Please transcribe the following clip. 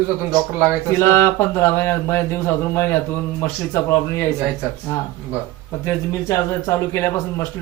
दिवसातून डॉक्टर लागायचा? तिला 15 दिवसातून, महिन्यातून मस्टरीचा प्रॉब्लेम यायचा. यायचाच. हा. पण ते मिल्क चार्जर चालू केल्यापासून मस्टरी.